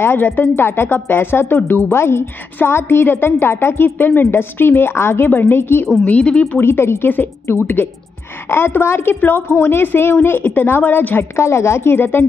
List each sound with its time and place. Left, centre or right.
0.0 s a woman's voice: left
6.0 s speech: left
6.6 s a woman's voice: left